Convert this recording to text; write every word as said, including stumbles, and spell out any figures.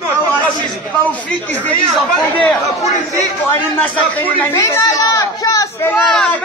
Pas aux flics qui se déguisent en pompiers La politique pour aller massacrer les manifestants. Benalla, casse-toi.